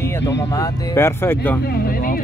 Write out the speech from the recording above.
A tomar mate. Perfecto.